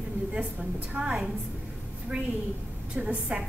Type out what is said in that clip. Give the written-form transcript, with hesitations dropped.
Even do this one, times 3 to the second.